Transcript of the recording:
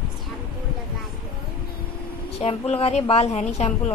Shampoo लगा रही है, बाल है नहीं, शैम्पू।